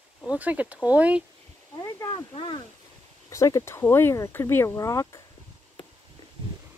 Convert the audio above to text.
It looks like a toy. Looks like a toy, or it could be a rock.